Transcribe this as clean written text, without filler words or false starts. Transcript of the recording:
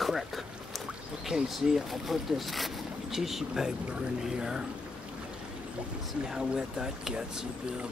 Crick. Okay, see, I put this tissue paper in here. You can see how wet that gets.